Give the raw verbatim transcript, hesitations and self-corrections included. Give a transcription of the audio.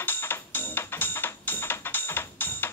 (no speech)